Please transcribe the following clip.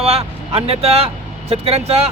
अन्यथा शेतकऱ्यांचा.